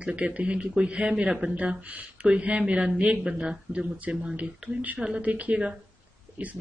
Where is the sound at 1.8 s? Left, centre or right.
Right.